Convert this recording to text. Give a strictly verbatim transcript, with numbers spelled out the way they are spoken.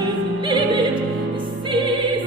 Leave it, the sea.